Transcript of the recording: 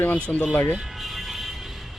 পরিমাণ সুন্দর লাগে।